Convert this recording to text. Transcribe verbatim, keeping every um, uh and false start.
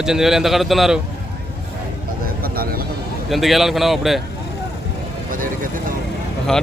పద్దెనిమిది వేలు. ఎంత కడుతున్నారు? ఎంత గేయాలనుకున్నావు అప్పుడే? ఆహా.